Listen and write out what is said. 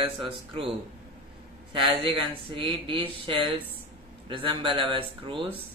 Or screw. So as you can see, these shells resemble our screws.